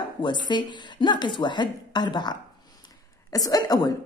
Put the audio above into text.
و C -1 4. السؤال الأول.